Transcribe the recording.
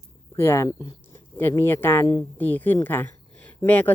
เพื่อ จะมีอาการดีขึ้นค่ะ แม่ก็